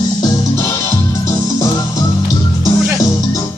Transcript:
Може.